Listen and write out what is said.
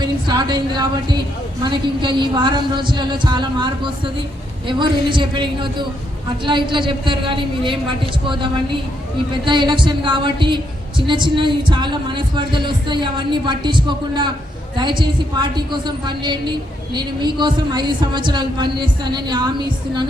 Start అయింది కాబట్టి మనకి ఇంకా ఈ వారం రోజులలో చాలా మార్పు వస్తుంది. ఎవరు ఎన్ని చెప్పిన వినొద్దు, అట్లా ఇట్లా చెప్తారు కానీ మీరేం పట్టించుకోవద్దామని. ఈ పెద్ద ఎలక్షన్ కాబట్టి చిన్న చిన్న చాలా మనస్పర్ధలు వస్తాయి, అవన్నీ పట్టించుకోకుండా దయచేసి పార్టీ కోసం పనిచేయండి. నేను మీకోసం 5 సంవత్సరాలు పనిచేస్తానని హామీ ఇస్తున్నాను.